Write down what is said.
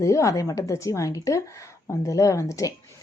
அதை மட்டும் தைச்சி வாங்கிட்டு வந்துட்டேன்.